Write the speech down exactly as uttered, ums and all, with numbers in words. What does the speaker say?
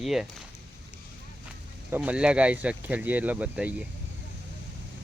તો મળ્યા ગાઈસ, રખેલ જઈએ એટલે બતાવીએ.